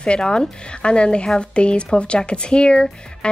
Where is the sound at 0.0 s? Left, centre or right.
Left.